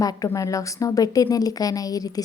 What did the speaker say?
Back to my vlogs. ನಾವು ಬೆಟ್ಟದ ನೆಲ್ಲಿಕಾಯಿನ ಈ ರೀತಿ.